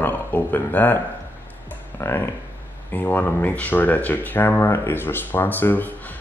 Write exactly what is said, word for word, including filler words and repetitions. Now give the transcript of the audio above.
Open that, all right? And you wanna make sure that your camera is responsive.